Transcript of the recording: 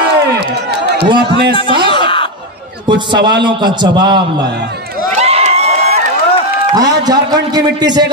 वो अपने साथ कुछ सवालों का जवाब लाया है। आज झारखंड की मिट्टी से।